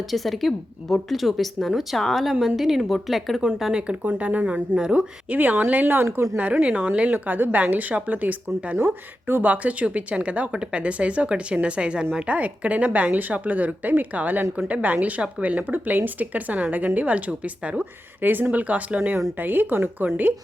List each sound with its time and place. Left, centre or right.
0.1 s a woman's voice: centre
3.6 s speech: centre
4.0 s speech: right
5.3 s speech: right
8.8 s speech: right
9.4 s speech: right
18.2 s speech: right